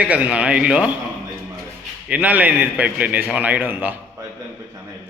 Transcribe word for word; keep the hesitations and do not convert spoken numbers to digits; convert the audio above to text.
కదా నాన్న ఇల్లు? అవును, ఇది మాదే. ఎన్నాళ్ళు అయింది ఇది పైప్ లైన్ వేసి? ఏమన్నా ఐడియా ఉందా? పైప్ లైన్ చాలా.